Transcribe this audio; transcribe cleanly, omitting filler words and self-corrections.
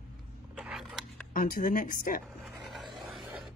On to the next step.